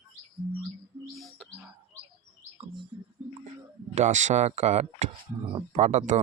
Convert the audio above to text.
ডাসা কাঠ, পাটাতন।